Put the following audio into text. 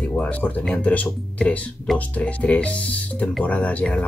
Antiguas, tenían 3 o 3, 2, 3, 3 temporadas y era la